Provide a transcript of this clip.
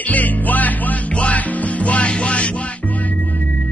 Lit. What?